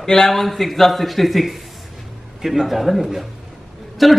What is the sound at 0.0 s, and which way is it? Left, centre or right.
Speech, centre.